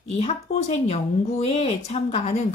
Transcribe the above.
이 학부생 연구에 참가하는.